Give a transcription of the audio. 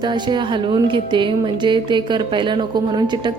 असे हलवून घेते, म्हणजे ते करपायला नको म्हणून चिटक.